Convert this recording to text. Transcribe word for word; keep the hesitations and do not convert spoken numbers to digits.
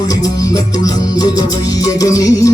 ஓங்க துளங்குக வையகமே.